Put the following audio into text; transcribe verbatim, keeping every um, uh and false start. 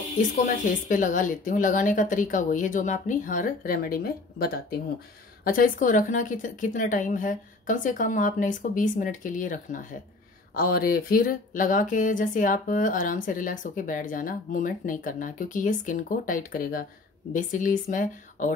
इसको मैं फेस पे लगा लेती हूँ। लगाने का तरीका वही है जो मैं अपनी हर रेमेडी में बताती हूँ। अच्छा, इसको रखना कित, कितना टाइम है, कम से कम आपने इसको बीस मिनट के लिए रखना है। और फिर लगा के जैसे आप आराम से रिलैक्स होके बैठ जाना, मूवमेंट नहीं करना, क्योंकि ये स्किन को टाइट करेगा। बेसिकली इसमें और।